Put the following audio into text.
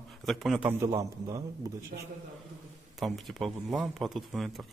Я так понял, там, де лампа, да, буде чи що? Да, буде. Там, типа, лампа, а тут вони так.